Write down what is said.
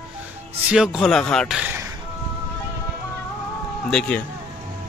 Seok घोला घाट देखिए।